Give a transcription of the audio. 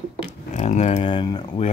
And then we